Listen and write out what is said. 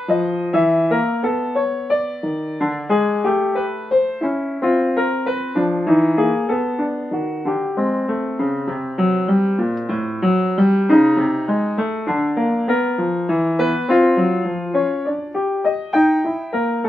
(no speech)